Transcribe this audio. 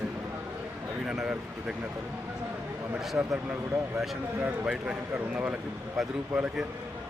నవీన్ అన్న గారికి కృతజ్ఞతలు. మా మెడిస్టార్ తరఫున కూడా ration card, white ration card ఉన్న వాళ్ళకి 10 రూపాయలకే.